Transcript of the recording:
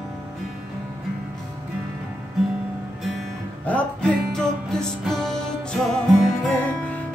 I picked up this guitar.